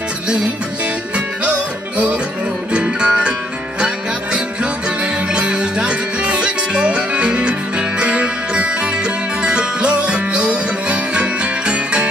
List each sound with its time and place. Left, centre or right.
2.7 s music: centre
5.3 s music: centre